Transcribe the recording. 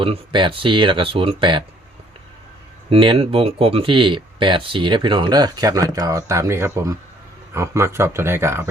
84 แล้วก็ 08 เน้นวงกลมที่ 84ได้อพี่น้องเด้อแคปหน้าจอตามนี้ครับผม เอามักชอบตัวใดก็เอาไป